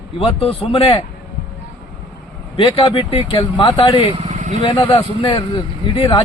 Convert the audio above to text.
ಇವತ್ತು ಸುಮ್ಮನೆ ಬೇಕಾಬಿಟ್ಟಿ ಮಾತಾಡಿ ನೀವೇನಾದ ಸುಮ್ಮನೆ ಇಡೀ ರಾಜ್ಯ.